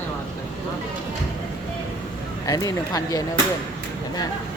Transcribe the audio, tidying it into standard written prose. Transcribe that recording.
อันนี้1,000 เยนนะเพื่อนเห็นไหม